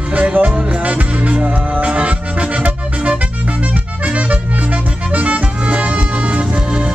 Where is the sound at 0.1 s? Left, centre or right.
Right.